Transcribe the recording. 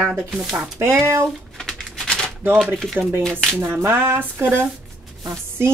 Nada aqui no papel. Dobra aqui também assim na máscara. Assim.